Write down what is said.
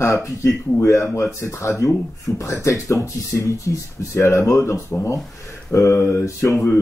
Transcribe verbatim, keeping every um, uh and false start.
À Piquet-Coup et à moi de cette radio, sous prétexte d'antisémitisme, c'est à la mode en ce moment. Euh, si on veut.